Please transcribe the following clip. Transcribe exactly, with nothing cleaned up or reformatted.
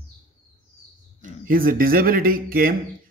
His disability came.